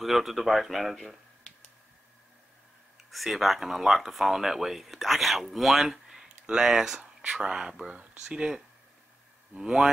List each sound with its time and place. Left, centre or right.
0.0 s speech: centre
3.1 s speech: centre
7.2 s speech: right